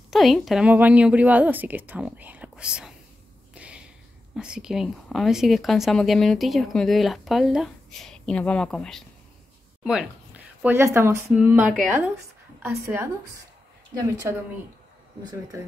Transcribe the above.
Está bien, tenemos baño privado, así que está muy bien la cosa. Así que venga, a ver si descansamos 10 minutillos, que me duele la espalda, y nos vamos a comer. Bueno, pues ya estamos maqueados, aseados. Ya me he echado mi... No se me está viendo.